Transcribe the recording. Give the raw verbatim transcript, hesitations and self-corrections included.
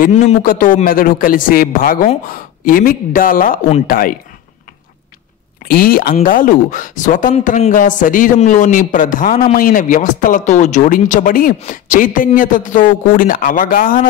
వెన్నుముకతో మెదడు కలిసే భాగం ఎమిగ్డాలా ఉంటాయి. ఈ అంగాలు స్వతంత్రంగా శరీరంలోని ప్రధానమైన వ్యవస్థలతో జోడించబడి చైతన్యతతో కూడిన అవగాహన.